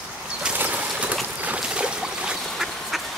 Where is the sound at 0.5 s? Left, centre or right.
Centre.